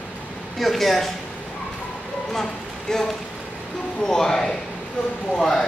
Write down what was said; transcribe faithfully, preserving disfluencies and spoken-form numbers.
Heel, Cash. Come on, heel. Good boy. Good boy.